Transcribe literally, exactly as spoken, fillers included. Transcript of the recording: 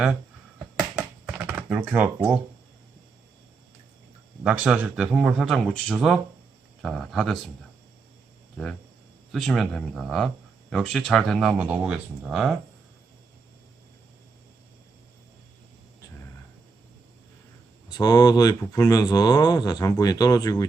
이렇게 해갖고 낚시하실 때 손물 살짝 묻히셔서 자, 다 됐습니다. 이제 쓰시면 됩니다. 역시 잘 됐나 한번 넣어보겠습니다. 자, 서서히 부풀면서 자, 잔분이 떨어지고.